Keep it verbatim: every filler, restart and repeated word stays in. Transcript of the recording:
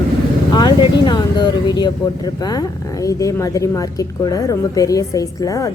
Already நான் வந்து ஒரு வீடியோ போட்டிருப்பேன் இதே மாதிரி மார்க்கெட் கூட, ரொம்ப பெரிய சைஸில். அது.